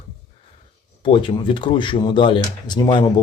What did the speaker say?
Потім відкручуємо далі, знімаємо.